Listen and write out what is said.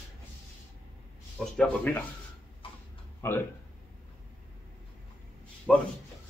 Hostia, pues mira. Vale. Vale.